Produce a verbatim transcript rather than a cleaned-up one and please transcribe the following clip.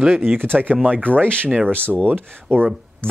You could take a migration era sword or a